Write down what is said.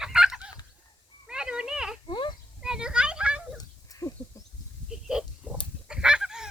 แม่ดูนี่ แม่ดูใครทางอยู่